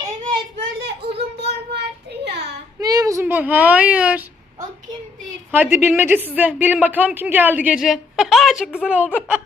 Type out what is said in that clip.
Evet, böyle uzun boy vardı ya. Niye uzun boy? Hayır. O kimdi? Hadi bilmece size. Bilin bakalım kim geldi gece. Çok güzel oldu.